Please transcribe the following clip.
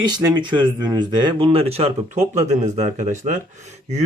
İşlemi çözdüğünüzde bunları çarpıp topladığınızda arkadaşlar.